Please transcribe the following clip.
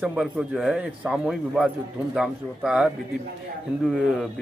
दिसंबर को जो है एक सामूहिक विवाह जो धूमधाम से होता है, विधि हिंदू।